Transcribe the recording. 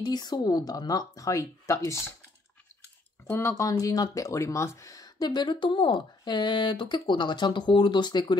りそうだな。入った。よし。こんな感じになっております。で、ベルトも、結構なんかちゃんとホールドしてくれ